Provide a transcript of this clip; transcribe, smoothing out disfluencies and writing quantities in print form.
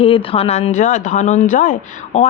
হে Dhananjay,